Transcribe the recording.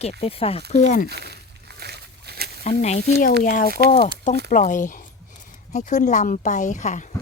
เก็บไปฝากเพื่อน อันไหนที่ยาวๆก็ต้องปล่อย ให้ขึ้นลำไปค่ะ